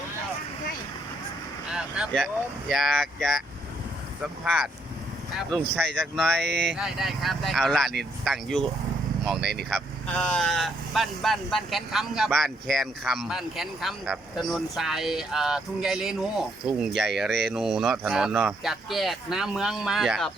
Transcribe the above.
ครับ อยากจะสัมภาษณ์ ครับ ลุงชัยจักหน่อย ได้ครับได้ เอาร้านนี้ตั้งอยู่หมองไหนนี่ครับ บ้านแคนคำครับ บ้านแคนคำ บ้านแคนคำ ครับ ถนนสายทุ่งใหญ่เรนู ทุ่งใหญ่เรนูเนาะถนนเนาะ จากแยกน้ำเมืองมา อยาก กับ